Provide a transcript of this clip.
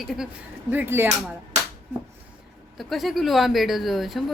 भेटले आम्हाला. तर कसे किलो आंबे डझन? 100.